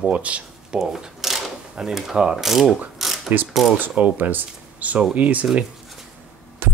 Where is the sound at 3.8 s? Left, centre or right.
Right.